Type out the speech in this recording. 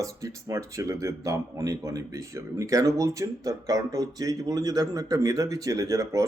Street smart ছেলেদের দাম অনেক অনেক বেশি হবে। উনি কেন বলছেন? তার কারণটা হচ্ছে এই যে বললেন যে দেখুন, একটা মেধাবী ছেলে যারা পড়াশোনা